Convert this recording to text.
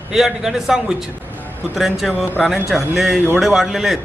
हे या ठिकाणी सांगू इच्छितो. कुत्र्यांचे व प्राण्यांचे हल्ले एवढे वाढलेले आहेत.